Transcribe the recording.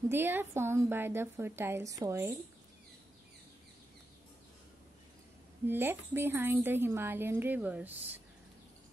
They are formed by the fertile soil left behind the Himalayan rivers.